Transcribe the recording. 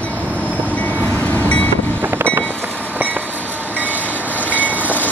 (no speech)